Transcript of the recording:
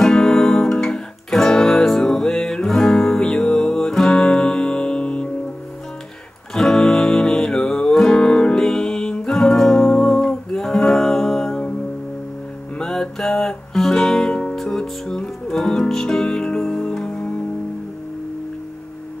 数えるように君のリンゴがまた一つ落ちる。